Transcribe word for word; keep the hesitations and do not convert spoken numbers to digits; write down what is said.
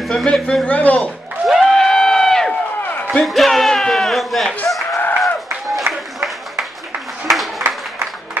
For Mitford Rebel. Big Door Open are up next.